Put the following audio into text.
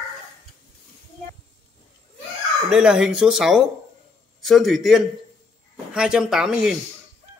Đây là hình số 6, Sơn Thủy Tiên, 280.000.